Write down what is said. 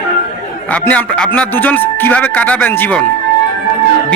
আপনি আপনার দুজন কিভাবে কাটাবেন জীবন?